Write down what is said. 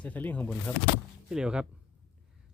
ใส่สลิงข้างบนครับที่เหลวครับ